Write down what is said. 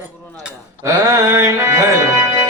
Hello.